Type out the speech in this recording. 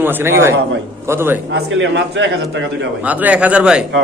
আজকে নাকি ভাই? হ্যাঁ ভাই। কত ভাই? আজকে লিয়ে মাত্র 1000 টাকা দুইটা ভাই। মাত্র 1000 ভাই। হ্যাঁ।